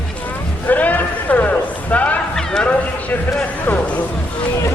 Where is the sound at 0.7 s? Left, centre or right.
Left.